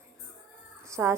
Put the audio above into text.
Sa.